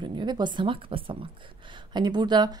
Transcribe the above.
Ve basamak basamak. Hani burada.